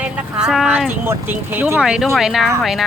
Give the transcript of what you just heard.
ล่นนะคะ ใช่ มาจริงหมดจริงเทจริง ดูหอยดูหอยนางหอยนาง